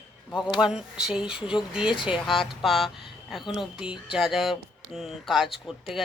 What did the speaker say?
ভগবান সেই সুযোগ দিয়েছে, হাত পা এখন অবধি যা যা কাজ করতে।